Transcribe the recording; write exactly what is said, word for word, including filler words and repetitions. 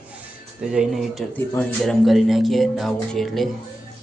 તો જઈને હીટરથી પાણી ગરમ કરી નાખીએ, નાહવું છે એટલે.